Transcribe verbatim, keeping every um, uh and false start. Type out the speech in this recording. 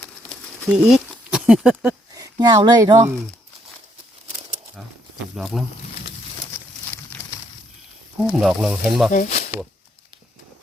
พี่อีก ยาวเลยเนาะ อืมเอาอีกดอกหนึงพูดดอกหนึ่งเห็นบ่ เฮ้ย พูด